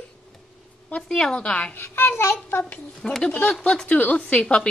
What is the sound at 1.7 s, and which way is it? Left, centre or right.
Speech, left.